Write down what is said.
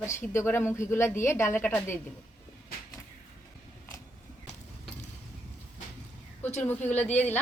এবার সিদ্ধ করা মুখিগুলো দিয়ে ডালের কাটা দিয়ে দিব। কচুর মুখিগুলো দিয়ে দিলাম।